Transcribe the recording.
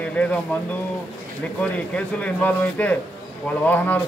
లేదా మందు, లిక్వర్ ఈ కేసులు ఇన్వాల్వ్ అయితే వాళ్ళ వాహనాలు.